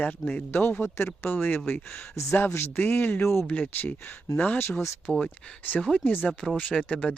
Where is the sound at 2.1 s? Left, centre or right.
Left.